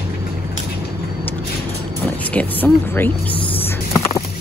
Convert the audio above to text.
Let's get some grapes.